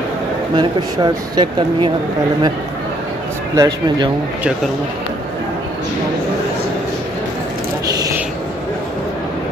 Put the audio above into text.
मैंने कुछ shirts check करनी है, पहले मैं स्प्लैश में जाऊँ, चेक करूँगा।